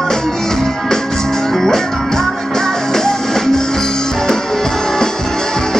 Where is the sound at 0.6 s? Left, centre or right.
Centre.